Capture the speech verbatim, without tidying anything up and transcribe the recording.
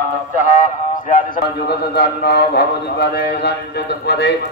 श्री आदिशक्ति भवति पदे सञ्चतुष्पदे।